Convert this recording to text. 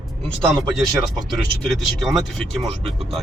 Ну, стану, я ще раз повторюсь, 4000 кілометрів, які можуть бути питання.